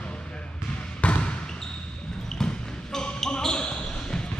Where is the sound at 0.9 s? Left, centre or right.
Left.